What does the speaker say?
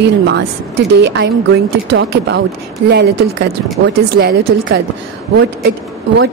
Yilmaz. Today I am going to talk about Lailatul Qadr. What is Lailatul Qadr? What